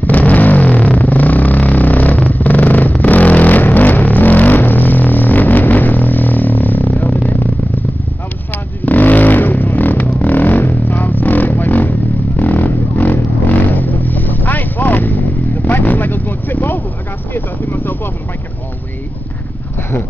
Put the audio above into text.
I was trying to do the I was trying to wipe. I ain't fall. The bike was like I was going to tip over. I got scared, so I threw myself off, and the bike kept always.